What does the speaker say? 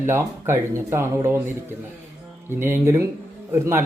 എല്ലാം കഴിഞ്ഞിട്ടാണ് ഇവിടെ വന്നിരിക്കുന്നത്. ഇനിയെങ്കിലും ഒരു നല്ല